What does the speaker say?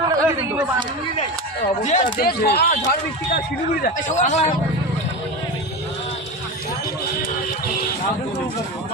ঝড় বৃষ্টি শিলিগুড়ি।